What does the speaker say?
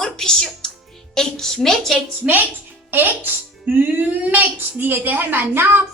Pişiyor. Ekmek, ekmek, ekmek diye de hemen ne yap?